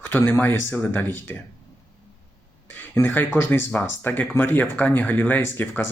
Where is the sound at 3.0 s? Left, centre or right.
Left.